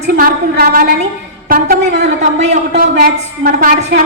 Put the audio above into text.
మార్కులు రావాలని 1991వ బ్యాచ్ మన పాఠశాల.